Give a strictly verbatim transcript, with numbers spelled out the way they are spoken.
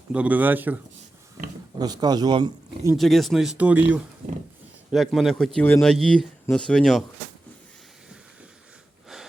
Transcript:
Добрий вечір. Розкажу вам інтересну історію, як мене хотіли на ї на свинях.